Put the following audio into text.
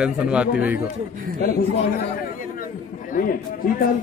Tension बाती वही को। पहले खुशबू नहीं है। शीतल।